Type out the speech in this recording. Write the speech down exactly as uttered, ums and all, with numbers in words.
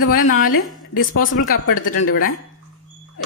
ഇതുപോലെ നാല് disposable cup എടുത്തിട്ടുണ്ട് ഇവിടെ.